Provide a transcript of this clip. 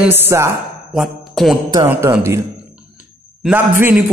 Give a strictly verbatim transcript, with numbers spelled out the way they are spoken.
Sa, w ap kontan tande l. N ap vini.